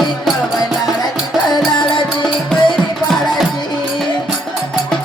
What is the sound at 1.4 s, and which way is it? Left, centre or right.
Music, left.